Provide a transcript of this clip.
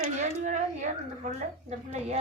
ஏன் இந்த பிள்ளை.